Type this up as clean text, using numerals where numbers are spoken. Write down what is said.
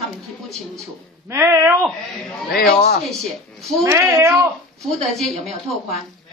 他们听不清楚。没有，没有啊。谢谢。福德街有没有拓宽？